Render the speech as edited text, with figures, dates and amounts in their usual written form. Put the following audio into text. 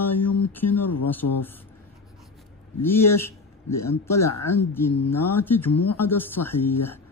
يمكن الرصف. ليش؟ لأن طلع عندي الناتج مو عدد صحيح.